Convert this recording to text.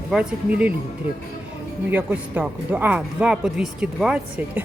20 мл. Ну, якось так. А, 2 по 220.